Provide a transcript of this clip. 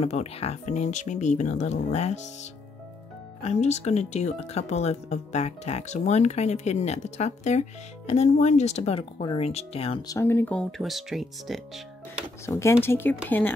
About half an inch, maybe even a little less. I'm just going to do a couple of back tacks, one kind of hidden at the top there, and then one just about a quarter inch down. So I'm going to go to a straight stitch. So again, take your pin.